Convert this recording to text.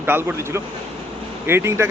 ডাল করে দিয়েছিল। এডিটিংটাকে।